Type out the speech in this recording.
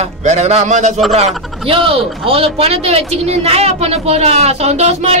வேற எதனா அம்மா ஏதாவது சொல்றா. யோ, அவ்வளவு பணத்தை வச்சுக்கின்னு நாயா பண்ண போறா? சந்தோஷமா.